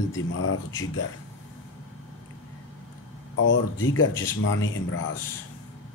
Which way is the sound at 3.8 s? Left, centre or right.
Left.